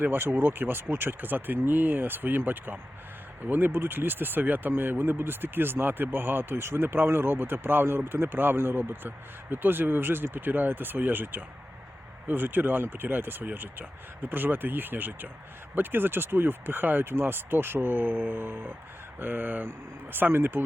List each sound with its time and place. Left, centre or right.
0.0 s speech: right